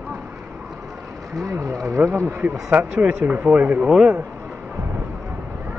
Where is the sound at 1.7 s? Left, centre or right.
Right.